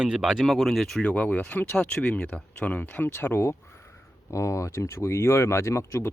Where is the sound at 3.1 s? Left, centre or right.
Left.